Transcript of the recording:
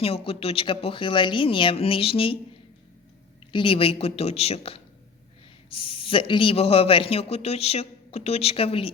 Куточка похила лінія в нижній лівий куточок. З лівого верхнього куточка в